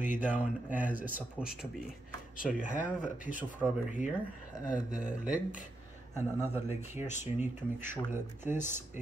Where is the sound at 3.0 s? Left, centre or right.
Left.